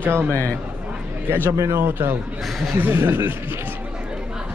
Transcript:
Tell mate, get a job in a hotel.